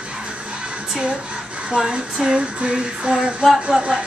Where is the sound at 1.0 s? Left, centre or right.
Right.